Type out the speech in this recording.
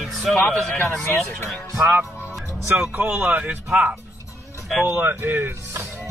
Pop is a kind of music. Drinks. Pop. So cola is pop. Cola is.